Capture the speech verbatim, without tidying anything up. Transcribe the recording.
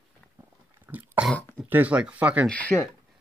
It tastes like fucking shit.